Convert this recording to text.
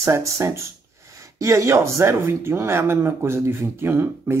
700. E aí, ó, 0,21 é a mesma coisa de 21,